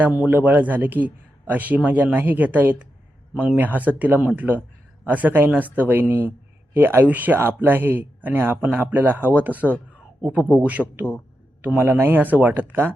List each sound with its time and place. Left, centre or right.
0.3 s a man's voice: right